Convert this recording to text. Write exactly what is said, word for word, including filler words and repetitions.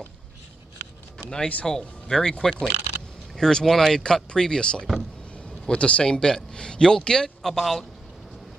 Nice hole, very quickly. Here's one I had cut previously with the same bit. You'll get about